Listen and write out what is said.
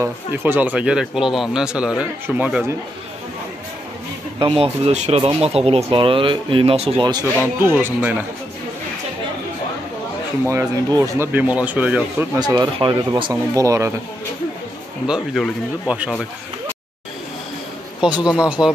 Uy xo'jalikqa kerak bo'ladigan narsalari shu magazin. Hamma vaqt biza tushiradigan motobloklari, nasoslari tushiradigan to'g'risida yana. Shu magazinning to'g'risida bemalol shu yerga kelib turib narsalarni xarid etib olsangiz bo'laveradi. Unda videoligimizni boshladik. Posuda narxlari.